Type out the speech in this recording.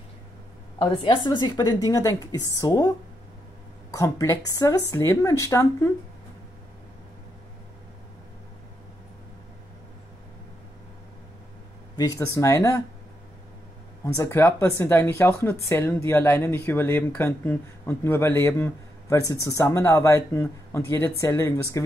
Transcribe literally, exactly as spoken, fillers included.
Aber das Erste, was ich bei den Dingen denke, ist so komplexeres Leben entstanden? Wie ich das meine? Unser Körper sind eigentlich auch nur Zellen, die alleine nicht überleben könnten und nur überleben, weil sie zusammenarbeiten und jede Zelle irgendwas